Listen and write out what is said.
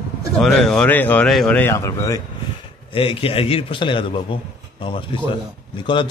Ωραίοι, ωραίοι, ωραίοι, ωραίοι άνθρωποι, ωραίοι. Και Αργύρη, πώς το λέγατε τον παππού, να μας πεις τώρα. Νικόλα. Νικόλα.